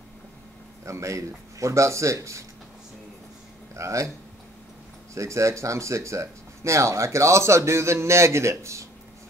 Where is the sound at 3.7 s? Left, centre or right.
Right.